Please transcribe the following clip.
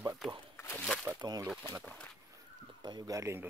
Ba to? Baba tong lupa na to. Doon tayo galing doon.